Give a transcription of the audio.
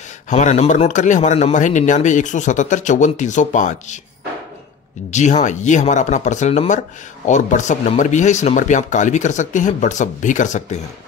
हमारा number note कर लें, हमारा नंबर है 9917754305। जी हाँ, ये हमारा अपना पर्सनल नंबर और व्हाट्सअप नंबर भी है। इस नंबर पे आप कॉल भी कर सकते हैं, व्हाट्सअप भी कर सकते हैं।